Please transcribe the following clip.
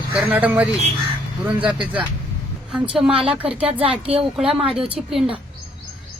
कर्नाटकमध्ये पुरण जातीचा. आमच्या माला करत्यात जाते उकळ्या महादेवची पिंड.